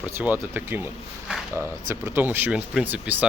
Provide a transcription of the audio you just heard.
Працювати таким от. Це при тому, що він, в принципі, сам.